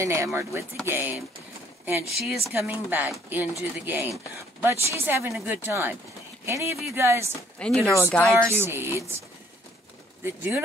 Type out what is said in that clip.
Enamored with the game, and she is coming back into the game. But she's having a good time. Any of you guys that are And you know a guy star too. seeds that do